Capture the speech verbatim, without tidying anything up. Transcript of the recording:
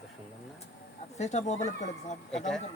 সুন্দর না? ফেসটা ওভারল্যাপ করে দিচ্ছেন। এটা?